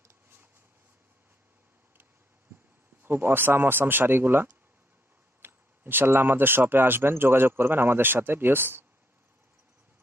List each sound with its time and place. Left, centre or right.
3.0 s speech: right